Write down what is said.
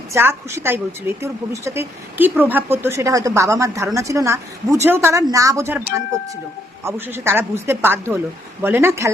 যা খুশি তাই বলছিল। এতে ওর ভবিষ্যতে কি প্রভাব পড়তো সেটা হয়তো বাবা মার ধারণা ছিল না, বুঝেও তারা না বোঝার ভান করছিল। অবশেষে তারা বুঝতে বাধ্য হলো। বলে না, খেলা।